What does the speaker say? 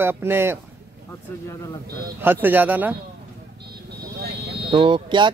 अपने हद से ज़्यादा लगता है। हद से ज़्यादा ना। तो क्या।